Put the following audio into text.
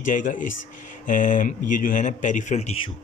जाएगा इस ये जो है ना पेरिफेरल टिश्यू।